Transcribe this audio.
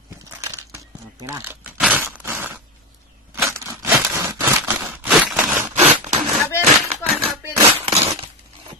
Okay na. Sabi ko, papel.